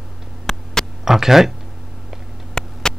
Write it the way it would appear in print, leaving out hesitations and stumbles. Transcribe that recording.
Okay.